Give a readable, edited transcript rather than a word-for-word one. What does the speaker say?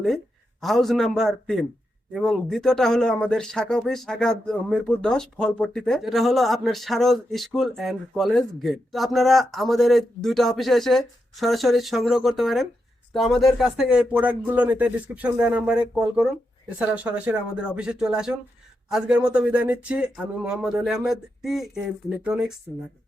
House number 3। এবং দ্বিতীয়টা হলো আমাদের শাখা অফিস ঢাকা মিরপুর 10 ফলপট্টিতে, যেটা হলো আপনার সারজ school and college gate. তো আপনারা আমাদের এই দুইটা অফিসে এসে সরাসরি সংগ্রহ করতে পারেন। তো আমাদের কাছ থেকে এই প্রোডাক্টগুলো নিতে ডিসক্রিপশন দেওয়া নাম্বারে কল করুন, এছাড়া সরাসরি আমাদের অফিসে চলে আসুন। আজকের মতো বিদায় নিচ্ছি। আমি মোহাম্মদ অলি আহমেদ, TM electronics, Dhaka.